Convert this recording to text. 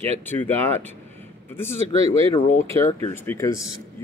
Get to that. But this is a great way to roll characters because